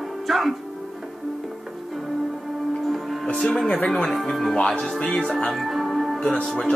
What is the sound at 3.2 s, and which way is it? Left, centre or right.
Speech, centre.